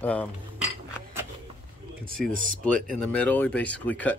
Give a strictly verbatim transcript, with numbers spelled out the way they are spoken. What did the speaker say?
Um, you can see the split in the middle. We basically cut